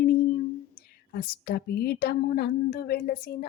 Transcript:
అష్టపీఠమునందు వెలసిన.